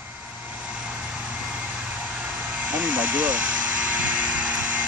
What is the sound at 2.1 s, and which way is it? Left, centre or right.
Vehicle, right.